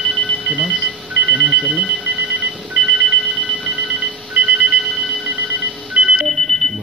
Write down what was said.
¿Qué más? Vamos a hacerlo.